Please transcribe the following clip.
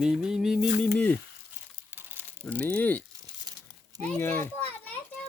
นี่นี่นี่นี่นี่นี่ อยู่นี่ นี่ไง เจอบวบแล้วเจอ